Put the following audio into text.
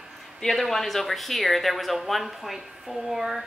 The other one is over here. There was a 1.4.